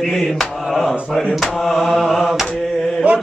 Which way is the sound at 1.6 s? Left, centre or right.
Centre.